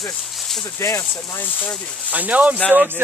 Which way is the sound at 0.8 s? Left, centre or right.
Left.